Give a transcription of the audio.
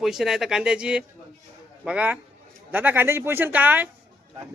Position आहे तर कांद्याची बघा. दादा, कांद्याची पोझिशन काय?